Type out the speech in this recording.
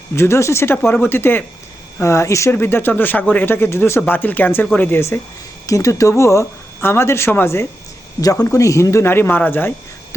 যদিও সেটা পরবর্তীতে ঈশ্বর বিদ্যাচন্দ্র সাগর এটাকে যদিও বাতিল ক্যান্সেল করে দিয়েছে, কিন্তু তবুও আমাদের সমাজে যখন কোনো হিন্দু নারী মারা যায়।